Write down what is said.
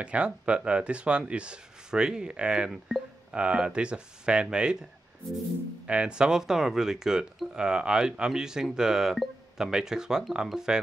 Account, but this one is free, and these are fan-made, and some of them are really good. I'm using the Matrix one. I'm a fan.